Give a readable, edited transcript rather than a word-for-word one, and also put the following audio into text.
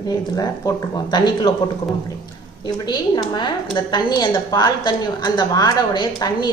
இதில் போட்டுருவோம், தண்ணிக்குள்ளே போட்டுக்குருவோம். அப்படி இப்படி நம்ம அந்த தண்ணி, அந்த பால் தண்ணி, அந்த வாடவுடைய தண்ணி.